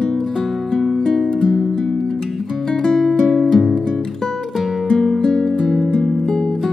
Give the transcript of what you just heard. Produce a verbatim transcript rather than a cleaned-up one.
(no speech)